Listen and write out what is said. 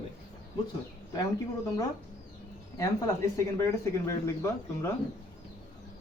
বুঝছো? তো এখন কি করবো তোমরা? এম প্লাস এই সেকেন্ড ব্র্যাকেটে সেকেন্ড ব্র্যাকেট লিখবা তোমরা।